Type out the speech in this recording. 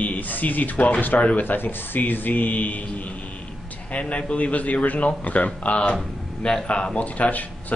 CZ12 we started with, I think CZ10, I believe, was the original. Okay. Multi-touch. So